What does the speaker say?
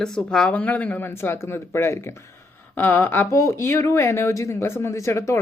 സ്വഭാവങ്ങൾ നിങ്ങൾ മനസ്സിലാക്കുന്നത് ഇപ്പോഴായിരിക്കും. അപ്പോൾ ഈ ഒരു എനർജി നിങ്ങളെ സംബന്ധിച്ചിടത്തോളം.